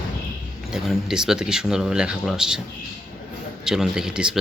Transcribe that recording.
দেখুন ডিসপ্লেতে কি সুন্দরভাবে লেখাগুলো আসছে। চলুন দেখি ডিসপ্লে।